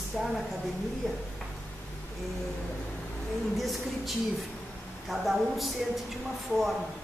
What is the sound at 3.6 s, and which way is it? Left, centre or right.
Speech, centre.